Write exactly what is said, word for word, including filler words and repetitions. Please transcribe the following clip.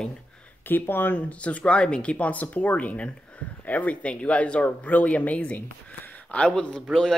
Keep on subscribing, keep on supporting, and everything. You guys are really amazing. I would really like.